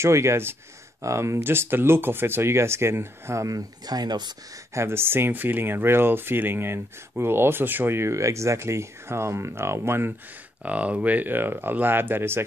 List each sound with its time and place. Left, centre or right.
0.0 s speech: right
3.4 s speech: right
4.7 s speech: right
10.6 s speech: centre